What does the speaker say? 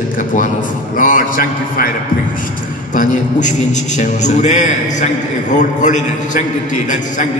Kapłanów. Lord, sanctify the priest. Panie, uświęć księży. Through their holiness, sanctity, let sanctity.